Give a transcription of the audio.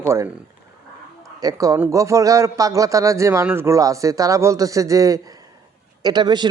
করেন। এখন গফরগাঁওয়ের পাগলা থানার যে মানুষগুলো আছে তারা বলতেছে যে এটা বেশি।